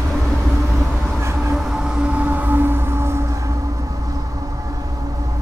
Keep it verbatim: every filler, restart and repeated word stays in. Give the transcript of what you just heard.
(no speech)